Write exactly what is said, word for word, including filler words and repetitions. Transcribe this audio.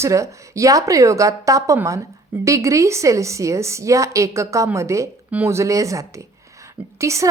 दुसरं, या प्रयोगात तापमान डिग्री सेल्सिअस या एककामध्ये मोजले जाते. तिसरा.